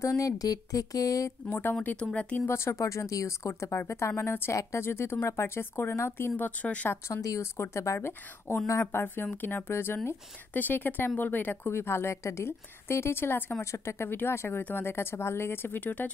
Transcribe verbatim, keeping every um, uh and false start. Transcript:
Date থেকে মোটামুটি তোমরা তিন বছর পর্যন্ত ইউজ করতে পারবে। তার মানে হচ্ছে একটা যদি তোমরা পারচেস করে নাও তিন বছর স্বাচ্ছন্দ্যে ইউজ করতে পারবে, অন্য আর পারফিউম কেনার প্রয়োজন নেই। তো সেই ক্ষেত্রে আমি বলবো এটা খুবই ভালো একটা ডিল। তো এটাই ছিল আজকে আমার ছোট্ট একটা ভিডিও, আশা করি তোমাদের কাছে ভালো লেগেছে ভিডিওটা।